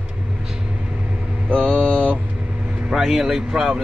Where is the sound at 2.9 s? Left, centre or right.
Centre.